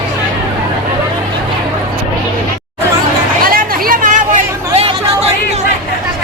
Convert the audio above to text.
અરે નહીં મારા ભાઈ.